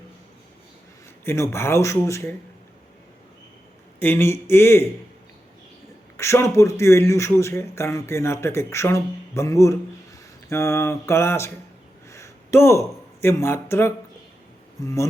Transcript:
એનો ભાવ શું છે, એની એ ક્ષણ પૂરતી વેલ્યુ શું છે, કારણ કે નાટક એ ક્ષણ ભંગુર કળા છે. તો એ માત્ર.